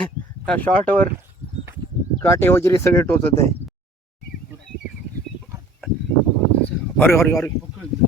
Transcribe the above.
ह्या शॉर्टवर काटे वगैरे सगळे टोचत आहे. अरे अरे अरे.